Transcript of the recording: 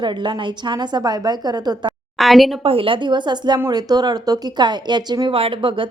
रडला नाही, छान असा बाय बाय करत होता. आणि ना पहिला दिवस असल्यामुळे तो रडतो की काय याची मी वाट बघत.